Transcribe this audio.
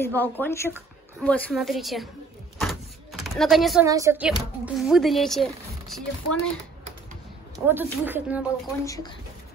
Есть балкончик. Вот, смотрите. Наконец-то нам все-таки выдали эти телефоны. Вот тут выход на балкончик.